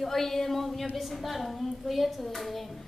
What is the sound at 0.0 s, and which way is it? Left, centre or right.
A woman's voice, centre.